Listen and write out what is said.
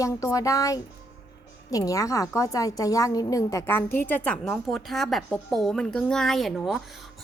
ยงตัวได้ อย่างเงี้ยค่ะ ก็จะยากนิดนึง แต่การที่จะจับน้องโพสท่าแบบโป๊ๆมันก็ง่ายอะเนาะ